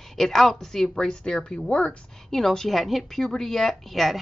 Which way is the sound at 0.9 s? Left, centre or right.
Left.